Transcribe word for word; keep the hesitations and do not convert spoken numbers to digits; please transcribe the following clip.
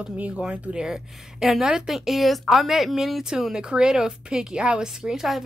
Me going through there. And another thing is, I met Minitoon, the creator of Piggy. I have a screenshot of